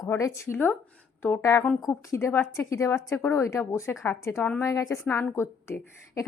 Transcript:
ঘরে ছিল, তো ওটা এখন খুব খিদে পাচ্ছে খিদে পাচ্ছে করে ওইটা বসে খাচ্ছে। তন্ময় গেছে স্নান করতে।